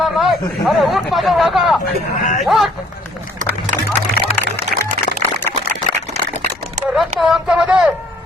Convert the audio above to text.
नाही. अरे उठ माझ्या वाघा, उठ. ते रक्त आहे आमच्यामध्ये.